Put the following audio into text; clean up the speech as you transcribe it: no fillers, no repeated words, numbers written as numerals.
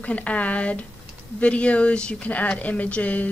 You can add videos, you can add images.